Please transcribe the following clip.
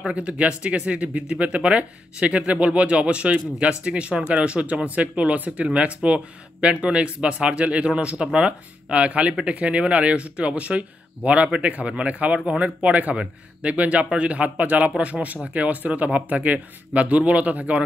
আপনার কিন্তু gastric acidity বৃদ্ধি পেতে পারে। সেক্ষেত্রে বলবো যে অবশ্যই গ্যাস্ট্রিক নিঃসরণকারী ওষুধ যেমন সেকটো, লসেকটিল, ম্যাক্স প্রো, প্যান্টোনিক্স বা সার্জেল এই ধরনের ওষুধ আপনারা খালি পেটে খেয়ে নেবেন। আর এই ওষুধটি অবশ্যই ভরা পেটে খাবেন, মানে খাবার গ্রহণের পরে খাবেন। দেখবেন যে আপনার যদি হাত পা জ্বালা পোড়ার সমস্যা থাকে, অস্থিরতা ভাব থাকে বা দুর্বলতা থাকে, অনেক।